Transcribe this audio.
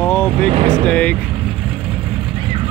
Oh, big mistake.